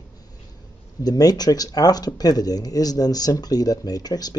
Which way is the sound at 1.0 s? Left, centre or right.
Left.